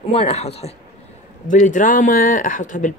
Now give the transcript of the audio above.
وين احطها؟ بالدراما احطها.